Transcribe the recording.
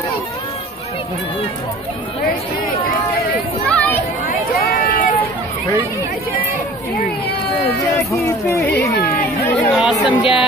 Jackie B. Awesome guy.